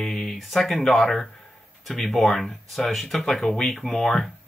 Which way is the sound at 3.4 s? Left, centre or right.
Left.